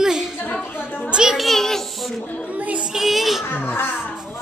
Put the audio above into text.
Cheese. Messi.